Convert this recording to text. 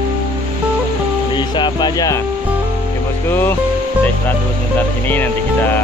Bisa apa aja. Oke bosku, kita istirahat dulu sebentar di sini, nanti kita